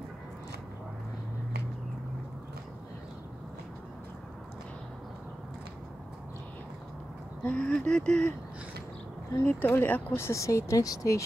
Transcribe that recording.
Da, da, da. Nandito ulit ako sa train station.